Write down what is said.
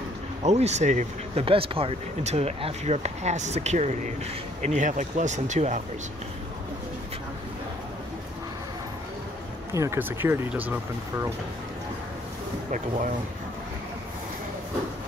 Always save the best part until after you're past security and you have like less than 2 hours. You know, because security doesn't open for like a while.